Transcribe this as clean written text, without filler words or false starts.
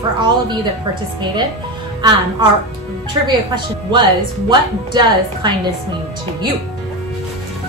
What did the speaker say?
For all of you that participated, our trivia question was, what does kindness mean to you?